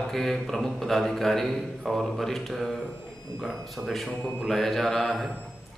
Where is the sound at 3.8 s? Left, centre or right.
Centre.